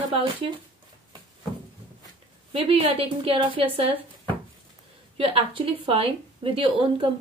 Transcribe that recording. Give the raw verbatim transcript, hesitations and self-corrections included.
About you. Maybe you are taking care of yourself. You're actually fine with your own company.